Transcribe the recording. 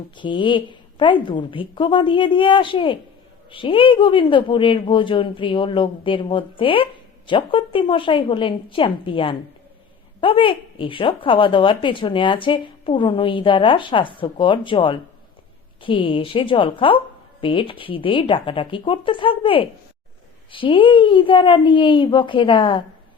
খেয়ে প্রায় দুর্ভিক্ষ বাঁধিয়ে দিয়ে আসে। সেই গোবিন্দপুরের ভোজন প্রিয় লোকদের মধ্যে চক্রবর্তী মশাই হলেন চ্যাম্পিয়ন। তবে এসব খাওয়া দাওয়ার পেছনে আছে পুরনো ইদারা স্বাস্থ্যকর জল। খেয়ে এসে জল খাও, পেট খিদেই ডাকাডাকি করতে থাকবে। সেই ইদারা নিয়েই বখেরা।